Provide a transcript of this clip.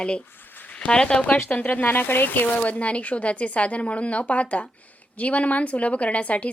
आले. भारत अवकाश तंत्रज्ञानाकडे केवळ वैज्ञानिक शोधाचे साधन म्हणून न पाहता जीवनमान सुलभ करण्यासाठी.